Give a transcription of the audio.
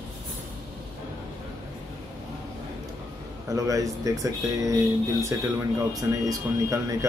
Hello guys, देख सकते हैं ये बिल सेटलमेंट का ऑप्शन है। इसको निकालने का।